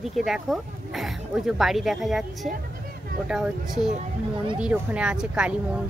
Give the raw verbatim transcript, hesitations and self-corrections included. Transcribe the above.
এদিকে দেখো ওই যে বাড়ি দেখা যাচ্ছে, ওটা হচ্ছে মন্দির, ওখানে আছে কালী মন্দির।